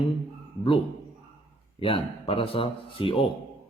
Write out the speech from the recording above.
Blue. Yan, para sa CO.